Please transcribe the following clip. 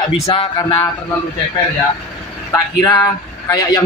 Bisa karena terlalu ceper ya. Tak kira kayak yang